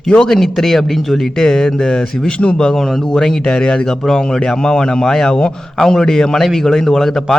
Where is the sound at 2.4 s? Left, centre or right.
Left.